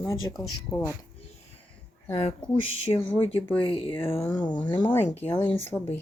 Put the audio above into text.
Magical шоколад. Кущ вроді би, ну, не маленький, але він слабий.